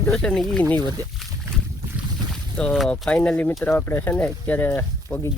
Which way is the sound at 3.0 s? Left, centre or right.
Centre.